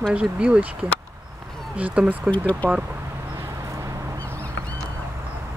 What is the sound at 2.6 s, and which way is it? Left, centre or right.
Speech, centre.